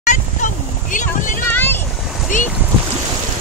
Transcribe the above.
Không, ý là muốn lên. Đi.